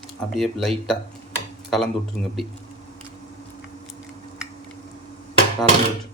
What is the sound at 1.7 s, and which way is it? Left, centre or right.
Speech, centre.